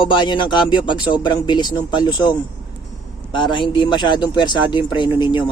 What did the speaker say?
Baba nyo ng cambio pag sobrang bilis ng palusong para hindi masyadong pwersado yung preno ninyo.